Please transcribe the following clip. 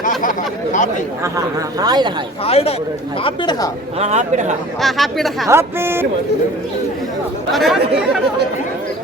Happy. ഹായുടെ hi. ഹായുടെ ഹാപ്പിയുടെ ഹാ. ഹാപ്പിയുടെ ഹാ. ഹാപ്പിയുടെ ഹാ. ഹാപ്പി.